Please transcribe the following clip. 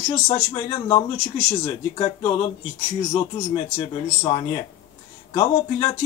Kurşun saçma ile namlu çıkış hızı, dikkatli olun, 230 metre bölü saniye. Gamo.